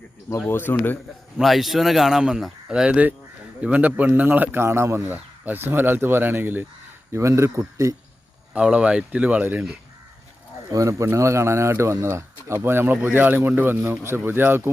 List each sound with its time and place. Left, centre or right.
0.3 s speech: left
1.4 s a man's voice: centre; by 6.7 s right
7.1 s speech: right
8.5 s speech: centre
10.7 s speech: right
11.0 s speech: right